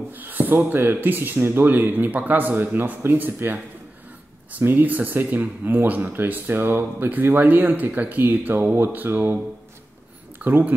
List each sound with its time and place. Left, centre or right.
0.1 s speech: right
10.4 s speech: right